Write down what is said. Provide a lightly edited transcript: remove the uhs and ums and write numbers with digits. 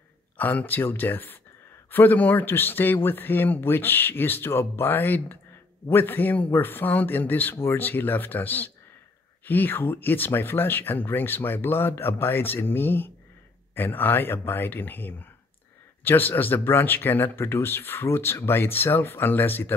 until death. Furthermore, to stay with him, which is to abide with him, were found in these words he left us. He who eats my flesh and drinks my blood abides in me, and I abide in him. Just as the branch cannot produce fruit by itself unless it